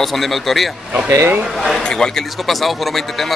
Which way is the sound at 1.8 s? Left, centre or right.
Centre.